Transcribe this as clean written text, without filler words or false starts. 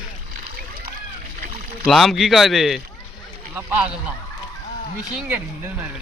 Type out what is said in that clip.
লাম কি কয় রে? পাগল মিশিং এর।